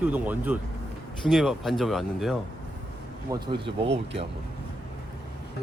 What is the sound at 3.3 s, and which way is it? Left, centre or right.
Speech, centre.